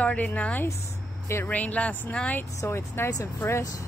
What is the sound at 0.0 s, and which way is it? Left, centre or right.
Speech, left.